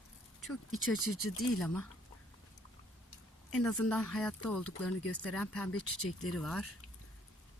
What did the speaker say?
Çok iç açıcı değil ama en azından hayatta olduklarını gösteren pembe çiçekleri var.